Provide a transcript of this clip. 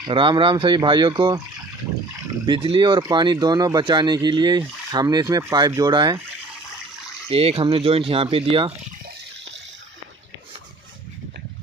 राम राम सभी भाइयों को। बिजली और पानी दोनों बचाने के लिए हमने इसमें पाइप जोड़ा है। एक हमने जॉइंट यहाँ पे दिया।